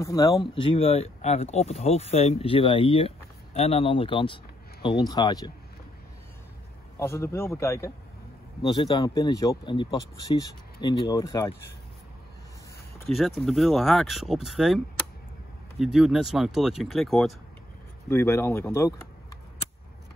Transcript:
Van de helm zien wij eigenlijk op het hoofdframe zien wij hier en aan de andere kant een rond gaatje. Als we de bril bekijken, dan zit daar een pinnetje op en die past precies in die rode gaatjes. Je zet de bril haaks op het frame. Je duwt net zo lang totdat je een klik hoort. Doe je bij de andere kant ook.